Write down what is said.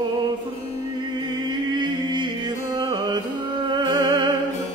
Free the dead.